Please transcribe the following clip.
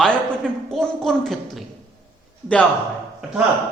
বায়োপেটেন্ট কোন কোন ক্ষেত্রে দেওয়া হয়, অর্থাৎ।